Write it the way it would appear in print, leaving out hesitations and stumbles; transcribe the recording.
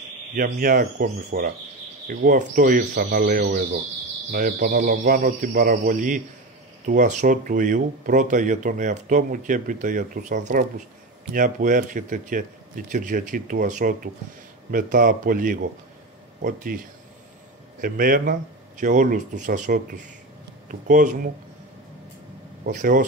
Για μια ακόμη φορά. Εγώ αυτό ήρθα να λέω εδώ, να επαναλαμβάνω την παραβολή του ασώτου Υιού, πρώτα για τον εαυτό μου και έπειτα για τους ανθρώπους, μια που έρχεται και η Κυριακή του Ασώτου μετά από λίγο, ότι εμένα και όλους τους ασώτους του κόσμου ο Θεός.